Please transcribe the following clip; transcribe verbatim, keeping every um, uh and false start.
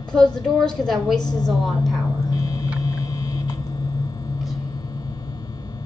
Close the doors 'cause that wastes a lot of power.